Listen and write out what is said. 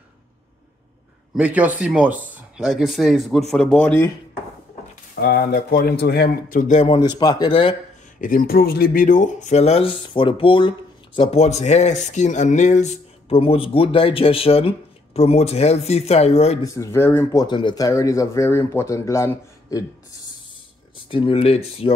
Make your sea moss. Like I say, it's good for the body. And according to them on this packet there, it improves libido, fellas, for the pole, supports hair, skin, and nails, promotes good digestion, promotes healthy thyroid. This is very important. The thyroid is a very important gland. It stimulates your